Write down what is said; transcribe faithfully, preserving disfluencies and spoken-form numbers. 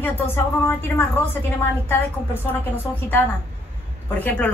Entonces uno no tiene más roce, tiene más amistades con personas que no son gitanas. Por ejemplo,